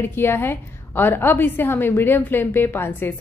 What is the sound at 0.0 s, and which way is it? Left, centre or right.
A woman's voice, left.